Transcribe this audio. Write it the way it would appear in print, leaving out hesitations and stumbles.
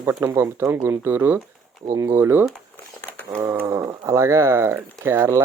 విశాఖపట్నం పంపుతాం, గుంటూరు, ఒంగోలు, అలాగా కేరళ.